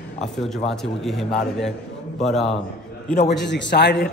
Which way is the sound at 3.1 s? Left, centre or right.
Left.